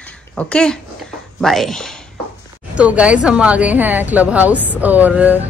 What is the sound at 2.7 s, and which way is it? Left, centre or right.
Speech, centre.